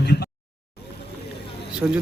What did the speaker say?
Sanju.